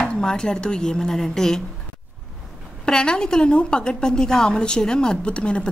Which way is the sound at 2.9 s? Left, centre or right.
Centre.